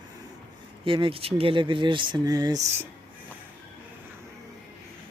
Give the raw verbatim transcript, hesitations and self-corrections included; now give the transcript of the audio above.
Yemek için gelebilirsiniz.